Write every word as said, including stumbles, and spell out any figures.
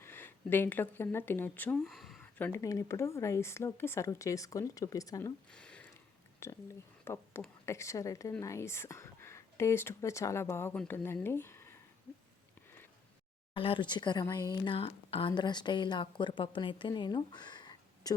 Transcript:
దేంట్లోకైనా తినొచ్చు. చూడండి, నేను ఇప్పుడు రైస్లోకి సర్వ్ చేసుకొని చూపిస్తాను. చూడండి, పప్పు టెక్స్చర్ అయితే నైస్, టేస్ట్ కూడా చాలా బాగుంటుందండి. చాలా రుచికరమైన ఆంధ్ర స్టైల్ ఆకుకూర పప్పునైతే నేను.